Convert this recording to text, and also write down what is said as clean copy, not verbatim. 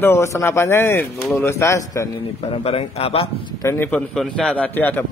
Untuk senapannya ini lulus tes, dan ini barang-barang apa, dan ini bonus-bonusnya tadi ada.